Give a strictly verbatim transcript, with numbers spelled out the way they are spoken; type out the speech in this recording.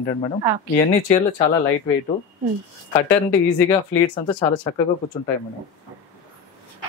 Madam. ఇవన్నీ చీరలు చాలా లైట్ వెయిట్, కట్టారంటే ఈజీగా ఫ్లీట్స్ అంతా చాలా చక్కగా కూర్చుంటాయి మేడం.